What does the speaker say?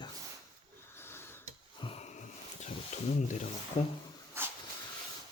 자, 로터는 내려놓고.